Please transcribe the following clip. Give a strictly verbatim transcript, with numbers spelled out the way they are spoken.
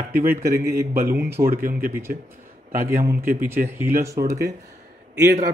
Activate करेंगे एक balloon छोड़ के उनके पीछे, ताकि हम उनके पीछे हीलर्स छोड़ के एयर।